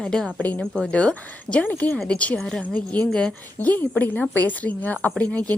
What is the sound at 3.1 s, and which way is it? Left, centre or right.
Speech, centre.